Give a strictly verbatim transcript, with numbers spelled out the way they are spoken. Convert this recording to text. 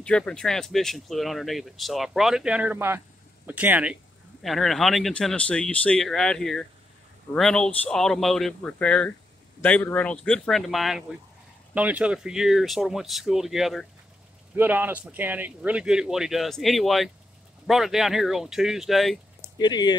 Dripping transmission fluid underneath it. So I brought it down here to my mechanic down here in Huntingdon, Tennessee. You see it right here. Reynolds Automotive Repair. David Reynolds, good friend of mine. We've known each other for years, sort of went to school together. Good, honest mechanic, really good at what he does. Anyway, I brought it down here on Tuesday. It is.